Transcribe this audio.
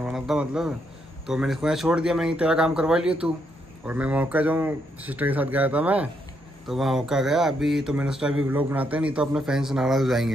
था मतलब, तो मैंने इसको यहाँ छोड़ दिया, मैंने तेरा काम करवा लिया तू, और मैं वहाँ का जो सिस्टर के साथ गया था मैं, तो वहाँ होकर गया। अभी तो मैंने सोचा अभी व्लॉग बनाते हैं, नहीं तो अपने फैंस नाराज़ हो जाएंगे।